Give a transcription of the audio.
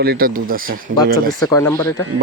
Litre দুধ আছে। বাচ্চা দিচ্ছে কয় নাম্বার এটা?